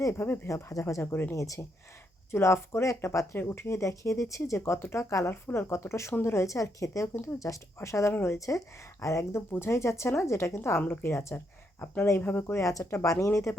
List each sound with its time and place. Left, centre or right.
0.0 s a woman's voice: left
1.0 s speech: left
1.3 s a woman's voice: left
2.3 s speech: left
3.3 s a woman's voice: left
8.1 s speech: left
8.4 s a woman's voice: left
12.2 s a woman's voice: left